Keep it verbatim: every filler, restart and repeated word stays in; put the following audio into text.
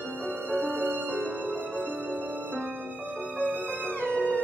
(no speech)